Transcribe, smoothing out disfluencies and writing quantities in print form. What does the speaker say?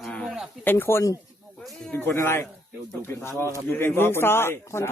เป็นคน เป็นคนอะไร อยู่เปียงซอครับ อยู่เปียงซอ คนไทย คน